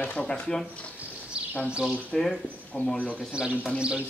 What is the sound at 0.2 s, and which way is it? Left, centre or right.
Speech, centre.